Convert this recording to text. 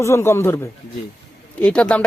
ওজন কম ধরবে। জি। এটার দামটা।